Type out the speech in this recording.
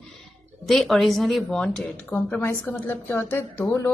they originally wanted. Compromise का मतलब क्या होता है? दो लोग।